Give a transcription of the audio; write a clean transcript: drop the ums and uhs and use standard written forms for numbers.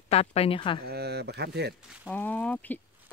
ตัดไปเนี่ยค่ะ บักขามเทศ อ๋อ พี่